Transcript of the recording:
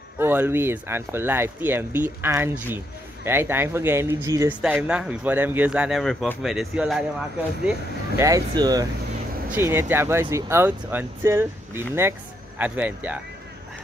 Always and for life, TMB and G. Right, I ain't forgetting the G this time now, before them girls and them rip off me. They see all of them across there. Right, so Trinity boys, we out until the next adventure.